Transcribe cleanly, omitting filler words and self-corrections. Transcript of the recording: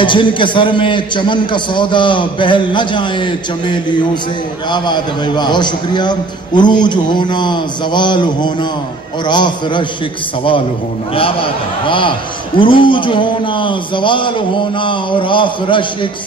जिनके सर में चमन का सौदा बहल न जाए चमेलियों से। क्या बात है भाई, वाह। बहुत शुक्रिया। उरूज होना, ज़वाल होना और आखिरश एक सवाल होना। क्या बात है, वाह। उरूज होना, ज़वाल होना और आखिरश एक।